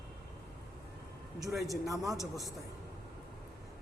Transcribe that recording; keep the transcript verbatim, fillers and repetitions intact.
জুরাইজ নামাজ অবস্থায়।